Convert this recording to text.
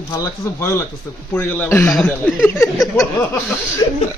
ভালো লাগতেছে, ভয়ও লাগতেছে, পড়ে গেলে আবার টাকা দেওয়া লাগবে।